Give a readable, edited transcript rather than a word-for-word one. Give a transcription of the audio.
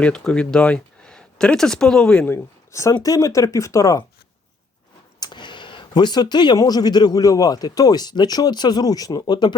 Рулетку віддай. 30 з половиною. Сантиметр півтора. Висоти я можу відрегулювати. Тобто, для чого це зручно? От, наприклад,